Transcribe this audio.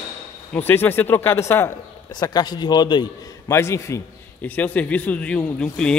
Não sei se vai ser trocada essa caixa de roda aí. Mas enfim, esse é o serviço de um cliente.